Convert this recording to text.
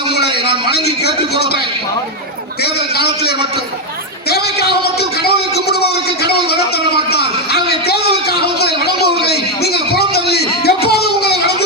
உங்களை நான் வணங்கி கேட்டுக்கொள்கிறேன். தேர்தல் காலத்திலே மட்டும், தேவைக்காக மட்டும் கடவுளை கும்பிடுபவருக்கு கடவுள் வரம் தர மாட்டார். ஆகவே தேர்தலுக்காக உங்களை வணங்குபவர்களை நீங்கள் புறம் தள்ளி எப்போது உங்களை வணங்கு.